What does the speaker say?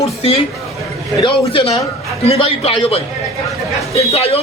করছি, এটাও হয়েছে না। তুমি ভাই একটু আইও, ভাই একটু আইও।